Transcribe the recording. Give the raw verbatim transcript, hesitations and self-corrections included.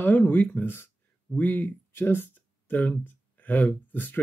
Our own weakness, we just don't have the strength.